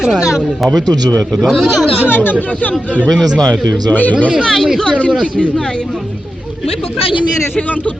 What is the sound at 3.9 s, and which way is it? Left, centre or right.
Speech, left.